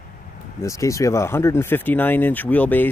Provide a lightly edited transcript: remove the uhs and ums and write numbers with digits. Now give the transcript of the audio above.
In this case, we have a 159-inch wheelbase.